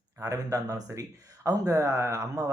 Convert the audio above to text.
அரவிந்தா இருந்தாலும் சரி, அவங்க அம்மாவா.